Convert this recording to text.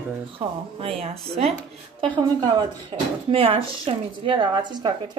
ხო, აი ასე. და ეხლა უნდა გავათხევოთ. მე არ შემიძლია რაღაცის გაკეთება.